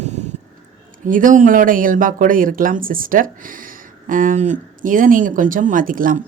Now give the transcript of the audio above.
இது உங்களோட இயல்பாக கூட இருக்கலாம் சிஸ்டர். இதை நீங்கள் கொஞ்சம் மாற்றிக்கலாம்.